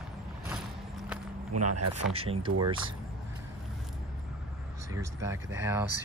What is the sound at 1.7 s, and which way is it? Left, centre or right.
Speech, right.